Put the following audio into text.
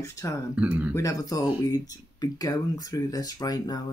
Lifetime. We never thought we'd be going through this right now.